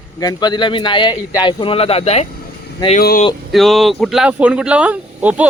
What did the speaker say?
गणपतीला मी नाही आहे. इथे आयफोनवाला दादा आहे. नाही, यो यो कुठला फोन, कुठला? ओप्पो.